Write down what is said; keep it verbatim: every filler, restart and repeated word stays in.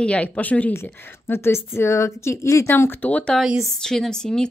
Ай-яй, пожурили. Ну, то есть, э, какие... или там кто-то из членов семьи.